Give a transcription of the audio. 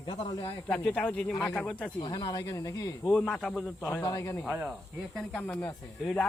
তাতে তাও মাথা করতেছি। হ্যাঁ, আড়াইখানি নাকি? ওই মাথা পর্যন্ত হয়। আড়াইখানি। হয়। এই একখানি কার নামে আছে? এটা।